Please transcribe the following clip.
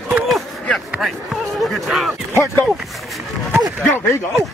Yes, right. Good job. Punch, go. Go, there you go.